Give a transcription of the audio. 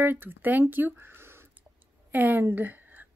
To thank you. And